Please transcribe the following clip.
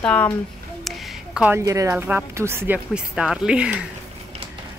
Cogliere dal raptus di acquistarli.